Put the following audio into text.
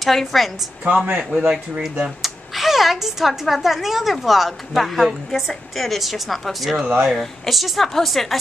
Tell your friends. Comment. We like to read them. Hey, I just talked about that in the other vlog. No, you didn't. Yes, I did. It's just not posted. You're a liar. It's just not posted. I